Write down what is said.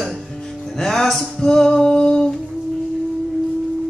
Then I suppose.